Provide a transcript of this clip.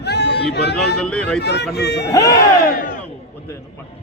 ಈ ಬರಗಾಲದಲ್ಲಿ ರೈತರ ಕಣ್ಣೀರು ನಾವು ಒತ್ತಾಯವನ್ನು ಮಾಡ್ತೀವಿ.